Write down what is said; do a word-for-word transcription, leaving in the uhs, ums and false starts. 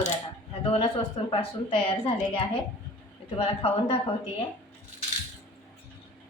ह्या दोनच वस्तूंपासून तयार झालेले आहेत. मी तुम्हाला खाऊन दाखवते.